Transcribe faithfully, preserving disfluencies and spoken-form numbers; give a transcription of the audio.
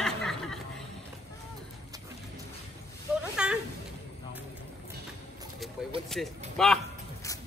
Cô nó ta. Chuẩn bị quýnh xin. Ba.